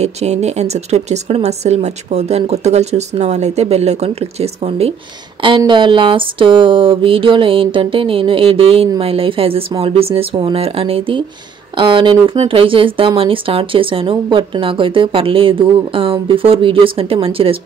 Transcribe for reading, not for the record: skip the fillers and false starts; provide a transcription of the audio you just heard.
చేయండి and subscribe చేసుకోవడం అస్సలు మర్చిపోవద్దు. అండ్ కొత్తగా చూస్తున్న వాళ్ళైతే bell icon click చేసుకోండి. అండ్ లాస్ట్ వీడియోలో ఏంటంటే నేను a day in my life as a small business owner అనేది నేను ఊరికనే ట్రై చేద్దామని స్టార్ట్ చేశాను. బట్ నాకైతే పర్లేదు, బిఫోర్ వీడియోస్ కంటే మంచి రెస్పాన్స్.